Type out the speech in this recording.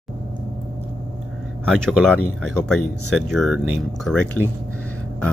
Hi Chocolati, I hope I said your name correctly.